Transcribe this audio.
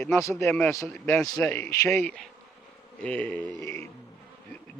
Nasıl diyeyim ben size şey.